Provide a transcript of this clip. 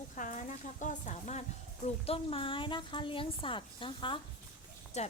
ลูกค้านะคะก็สามารถปลูกต้นไม้นะคะ เลี้ยงสัตว์นะคะ จัด